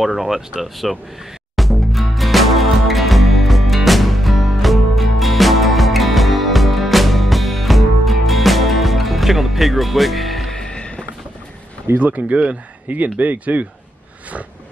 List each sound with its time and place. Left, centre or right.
0.0 s speech: centre
1.6 s music: centre
10.5 s music: left
12.0 s speech: right